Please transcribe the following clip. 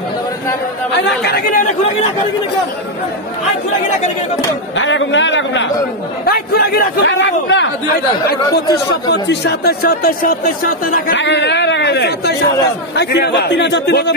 2500 25 27 27 27 27 27 3000 3000।